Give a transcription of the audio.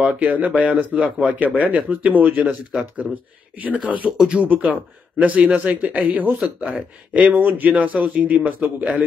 واقعہ نہ بیانس منٛز اکھ واقعہ بیان یتھ منٛز تِمو ٲس جِنس سۭتۍ کتھ کٔرمٕژ۔ یہِ چھُنہٕ کانٛہہ سُہ عجوٗبہٕ کانٛہہ، نہ سا یہِ نہ سا ہیٚکہِ نہٕ، یہ ہو سکتا ہے۔ یا یِمو ووٚن جِن ہسا اوس یِہنٛدی مسلکُک اہل۔